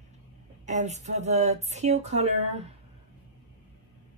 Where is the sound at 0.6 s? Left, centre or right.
Centre.